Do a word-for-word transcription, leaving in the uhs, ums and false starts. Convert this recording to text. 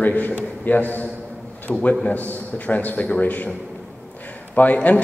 Yes, to witness the Transfiguration. By entering